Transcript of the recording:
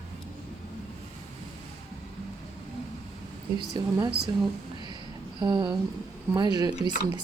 І всього-навсього майже 80.